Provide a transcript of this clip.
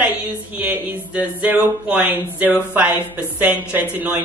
I use here is the 0.05% tretinoin.